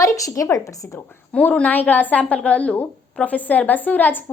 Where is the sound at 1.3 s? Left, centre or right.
Centre.